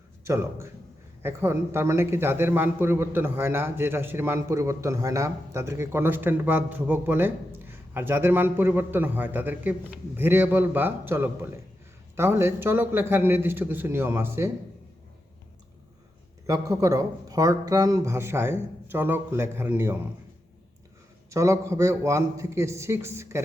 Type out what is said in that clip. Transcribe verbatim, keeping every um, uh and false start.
চলক। এখন তার মানে কি, যাদের মান পরিবর্তন হয় না, যে রাশির মান পরিবর্তন হয় না, তাদেরকে কনস্ট্যান্ট বা ধ্রুবক বলে, আর যাদের মান পরিবর্তন হয় তাদেরকে ভেরিয়েবল বা চলক বলে। তাহলে চলক লেখার নির্দিষ্ট কিছু নিয়ম আছে। লক্ষ্য করো, ফরট্রান ভাষায় চলক লেখার নিয়ম। চলক হবে ওয়ান থেকে সিক্স।